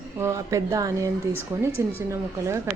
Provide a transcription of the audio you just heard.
పెద్ద ఆనియన్ తీసుకొని చిన్న చిన్న ముక్కలుగా కట్.